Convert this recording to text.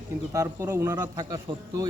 কিন্তু তারপরও ওনারা থাকা সত্ত্বেও।